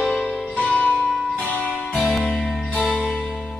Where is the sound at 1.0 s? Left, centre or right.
Centre.